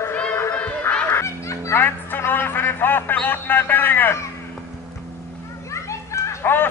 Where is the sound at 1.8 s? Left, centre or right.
Left.